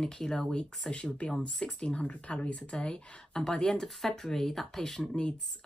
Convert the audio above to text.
A kilo a week, so she would be on 1600 calories a day. And by the end of February, that patient needs